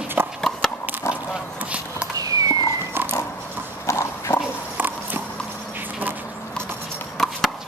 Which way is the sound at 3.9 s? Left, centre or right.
Left.